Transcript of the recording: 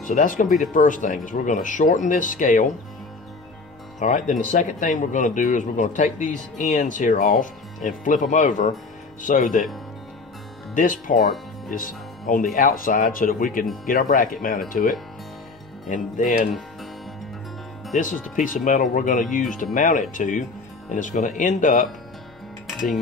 So that's going to be the first thing, is we're going to shorten this scale. All right, then the second thing we're going to do is we're going to take these ends here off and flip them over so that this part is on the outside so that we can get our bracket mounted to it. And then this is the piece of metal we're going to use to mount it to, and it's going to end up being